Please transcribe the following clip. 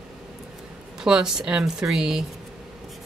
plus M3.